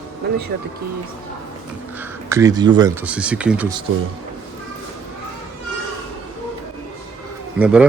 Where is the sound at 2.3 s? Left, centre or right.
Centre.